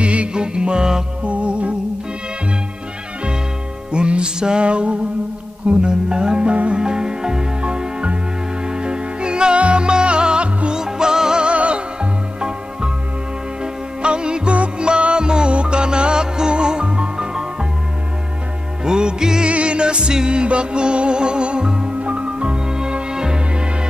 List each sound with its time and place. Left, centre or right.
0.0 s music: right
0.3 s music: right
1.2 s music: right
3.9 s music: right
4.6 s music: right
6.5 s music: right
6.8 s music: right
10.7 s music: right
11.4 s music: right
14.0 s music: right
17.3 s music: right
18.9 s music: right
19.5 s music: right
22.0 s music: right